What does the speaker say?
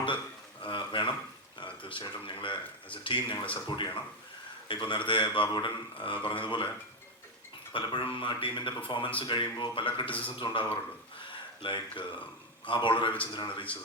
വേണം. തീർച്ചയായിട്ടും ഞങ്ങളെ as A team ഞങ്ങളെ സപ്പോർട്ട് ചെയ്യണം. ഇപ്പോൾ നേരത്തെ ബാബുവേട്ടൻ പറഞ്ഞതുപോലെ പലപ്പോഴും ടീമിന്റെ പെർഫോമൻസ് കഴിയുമ്പോൾ പല ക്രിറ്റിസിസംസ് ഉണ്ടാവാറുണ്ട്. ലൈക്ക് ആ ബോളറെ വെച്ച് എന്തിനാണ് എറിയിച്ചത്?